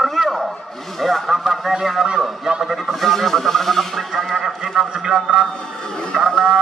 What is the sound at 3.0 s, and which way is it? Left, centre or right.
Speech, centre.